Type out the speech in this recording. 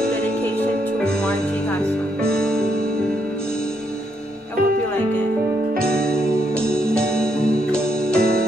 Dedication to Margie Garza. I hope you like it.